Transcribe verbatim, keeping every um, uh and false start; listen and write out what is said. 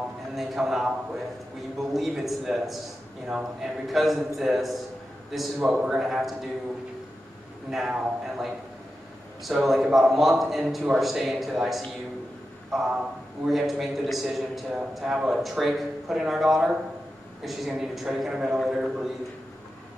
And they come out with, we believe it's this, you know, and because it's this, this is what we're gonna have to do now. And like, so like about a month into our stay into the I C U, um, we have to make the decision to, to have a trach put in our daughter, because she's gonna need a trach and a ventilator to breathe.